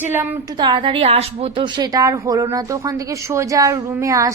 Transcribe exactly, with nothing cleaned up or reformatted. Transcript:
ছিলাম একটু তাড়াতাড়ি আসবো, তো সেটা আর হলো না। তো ওখান থেকে সোজা রুমে আস।